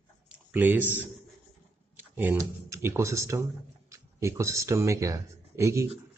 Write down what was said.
Place in ecosystem. Ecosystem में क्या है, एक ही।